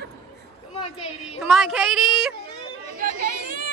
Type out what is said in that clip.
Come on, Katie. Come on, Katie. Go, Katie.